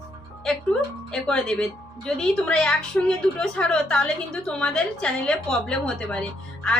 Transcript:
একটু এ করে দেবে। যদি তোমরা একসঙ্গে দুটো ছাড়ো তাহলে কিন্তু তোমাদের চ্যানেলে প্রবলেম হতে পারে। আর